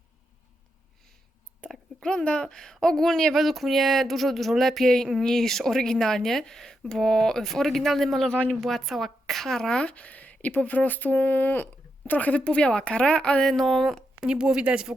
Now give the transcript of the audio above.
Tak wygląda. Ogólnie według mnie dużo, dużo lepiej niż oryginalnie, bo w oryginalnym malowaniu była cała kara i po prostu trochę wypłowiała kara, ale no nie było widać w